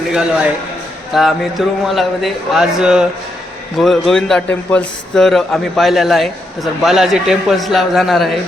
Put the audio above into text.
निघालो आहे. तर आम्ही तिरुमलामध्ये आज गोविंदा टेम्पल्स तर आम्ही पाहिलेला आहे, तसं बालाजी टेम्पल्सला जाणार आहे.